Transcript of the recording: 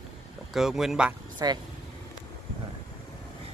Động cơ nguyên bản xe.